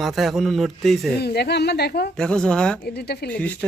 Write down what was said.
মাথা এখনো নড়তেইছে। দেখো আম্মা, দেখো। দেখো সোহা, এই দুইটা ফেলে। ফিশটা।